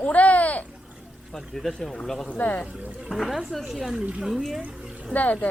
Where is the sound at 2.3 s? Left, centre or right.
Left.